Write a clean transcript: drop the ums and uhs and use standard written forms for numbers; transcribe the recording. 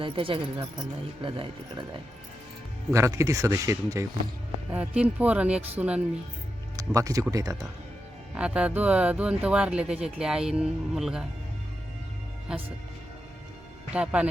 जाय त्याच्या घरी झोपायला जाय, इकडं जाय तिकडं जाय. घरात किती सदस्य आहे तुमच्या एकूण? तीन पोरं आणि एक सून आणि मी. बाकीचे कुठे आहेत आता? आता दोन तर वारले त्याच्यातले, आई आणि मुलगा. असं काय पाण्या.